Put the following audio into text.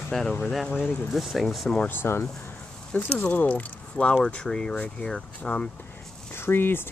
That over that way to give this thing some more sun. This is a little flower tree right here. Trees